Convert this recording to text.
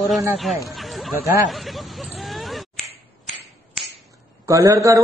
Corona થાય ગધા. Colour.